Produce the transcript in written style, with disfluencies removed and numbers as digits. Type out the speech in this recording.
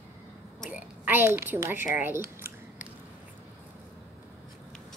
I ate too much already.